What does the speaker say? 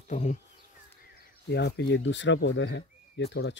हूँ। यहाँ पे ये दूसरा पौधा है, ये थोड़ा।